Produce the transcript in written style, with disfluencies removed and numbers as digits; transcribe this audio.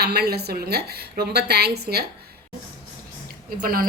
கமெண்டில் சொல்லுங்கள். ரொம்ப தேங்க்ஸுங்க. இப்போ நான்.